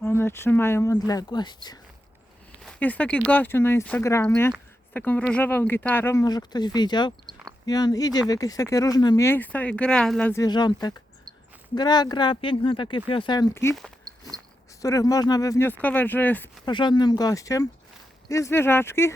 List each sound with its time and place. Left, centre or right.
0.0 s speech: centre
2.6 s speech: centre
14.1 s a sound: centre
14.8 s speech: centre
16.6 s speech: centre